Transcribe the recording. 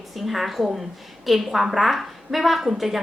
สิงหาคม เกณฑ์ความรักไม่ว่าคุณจะยัง